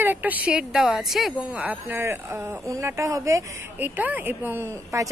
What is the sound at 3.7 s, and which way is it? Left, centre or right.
Speech, right.